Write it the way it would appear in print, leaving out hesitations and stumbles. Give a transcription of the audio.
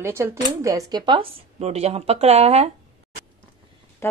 ले चलती हूँ गैस के पास। ब्रेड यहाँ पक रहा है।